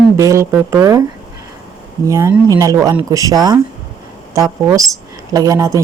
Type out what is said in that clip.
Bell pepper. Yan, hinaluan ko siya. Tapos, lagyan natin.